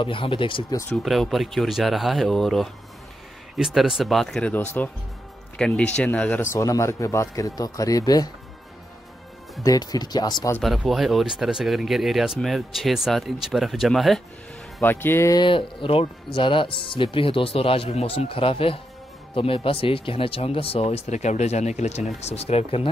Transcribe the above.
अब यहाँ पे देख सकते हो सुपरा ऊपर की ओर जा रहा है। और इस तरह से बात करें दोस्तों कंडीशन अगर सोनामार्ग में बात करें तो करीब 1.5 फीट के आसपास बर्फ़ हुआ है। और इस तरह से गगनगीर एरियाज में 6-7 इंच बर्फ़ जमा है। बाकी रोड ज़्यादा स्लिपरी है दोस्तों और आज भी मौसम ख़राब है। तो मैं बस यही कहना चाहूँगा। सो इस तरह के अपडेट जाने के लिए चैनल को सब्सक्राइब करना।